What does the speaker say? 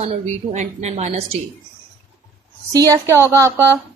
और V2 n minus T। CF क्या होगा आपका?